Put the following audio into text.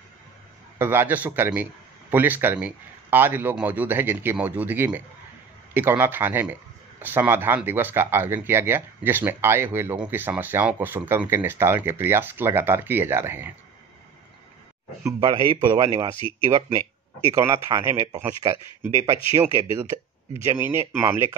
राजस्व कर्मी, पुलिसकर्मी आदि लोग मौजूद हैं, जिनकी मौजूदगी में इकौना थाने में समाधान दिवस का आयोजन किया गया, जिसमें आए हुए लोगों की समस्याओं को सुनकर उनके निस्तारण के प्रयास लगातार किए जा रहे हैं। बढ़ई पुरवा निवासी युवक ने इकौना थाने में पहुंचकर विपक्षियों के विरुद्ध जमीनी मामले का।